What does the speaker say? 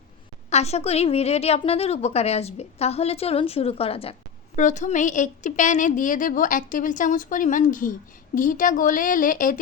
আশা করি ভিডিওটি আপনাদের উপকারে আসবে। তাহলে চলুন শুরু করা যাক। প্রথমেই একটি প্যানে দিয়ে দেব 1 টেবিল চামচ পরিমাণ ঘি। ঘিটা গলে এলে এতে